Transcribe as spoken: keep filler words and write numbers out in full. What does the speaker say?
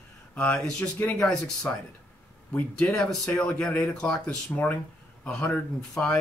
Uh, is just getting guys excited. We did have a sale again at eight o'clock this morning, a hundred and five.